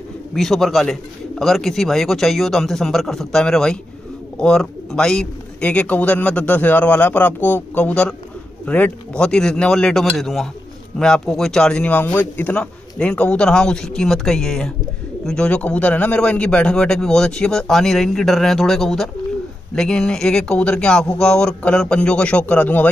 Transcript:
बीसों पर काले। अगर किसी भाई को चाहिए हो तो हमसे संपर्क कर सकता है मेरे भाई। और भाई एक एक कबूतर इनमें 10-10 हज़ार वाला है, पर आपको कबूतर रेट बहुत ही रिजनेबल रेटों में दे दूंगा मैं, आपको कोई चार्ज नहीं मांगूंगा इतना। लेकिन कबूतर हाँ उसकी कीमत का ही है, क्योंकि जो जो कबूतर है ना मेरे भाई, इनकी बैठक वैठक भी बहुत अच्छी है, बस आ नहीं रही, इनकी डर रहे हैं थोड़े कबूतर। लेकिन एक एक कबूतर की आंखों का और कलर पंजों का शौक करा दूंगा भाई।